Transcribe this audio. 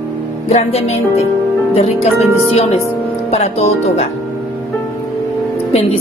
grandemente de ricas bendiciones para todo tu hogar. Bendiciones.